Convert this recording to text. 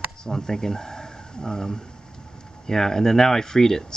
So I'm thinking, yeah, and then now I freed it.